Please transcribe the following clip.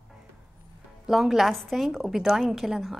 Long lasting وبيضاين كل نهار.